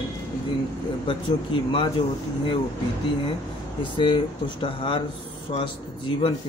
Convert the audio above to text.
जिन बच्चों की माँ जो होती हैं वो पीती हैं। इससे पुष्टाहार स्वास्थ्य जीवन के।